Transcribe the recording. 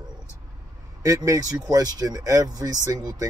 It makes you question every single thing.